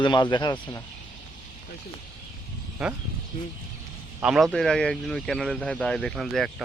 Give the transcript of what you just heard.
মাছ দেখা যাচ্ছে না। হ্যাঁ, আমরাও তো এর আগে একদিন ওই ক্যানালের ধারে দাঁড়িয়ে দেখলাম যে একটা।